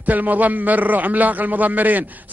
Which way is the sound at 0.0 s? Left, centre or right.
Right.